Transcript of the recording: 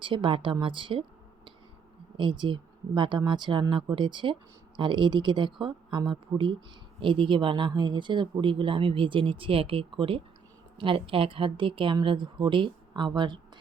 বাটা মাছের, এই যে বাটা মাছ রান্না করেছে। আর এদিকে দেখো আমার পুরি এদিকে বানা হয়ে গেছে। তো পুরিগুলো আমি ভেজে নিচ্ছি এক এক করে। আর এক হাত দিয়ে ক্যামেরা ধরে আবার।